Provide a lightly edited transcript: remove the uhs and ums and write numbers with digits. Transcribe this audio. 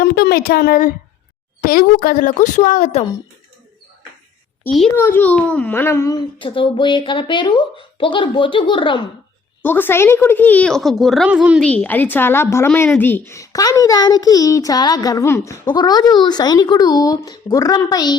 Welcome to my channel Telugu కథలకు స్వాగతం. ఈరోజు మనం చదవబోయే కథ పేరు పొగరుబోతు గుర్రం. ఒక సైనికుడికి ఒక గుర్రం ఉంది. అది చాలా బలమైనది, కానీ దానికి చాలా గర్వం. ఒకరోజు సైనికుడు గుర్రంపై